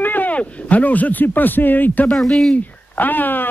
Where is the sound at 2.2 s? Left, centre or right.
Centre.